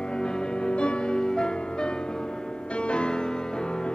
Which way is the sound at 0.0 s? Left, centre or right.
Left.